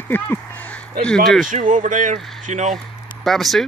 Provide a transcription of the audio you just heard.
There's Baba Sue over there, you know. Baba Sue?